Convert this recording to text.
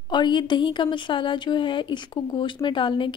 और ये दही का मसाला जो है इसको गोश्त में डालने के।